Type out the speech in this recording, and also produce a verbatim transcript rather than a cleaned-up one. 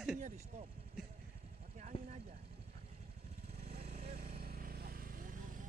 Ini di stop. Pakai angin aja.